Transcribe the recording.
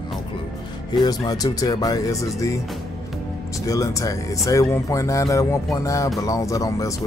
No clue. Here's my 2 terabyte SSD. Still intact. It say 1.9 out of 1.9, but as long as I don't mess with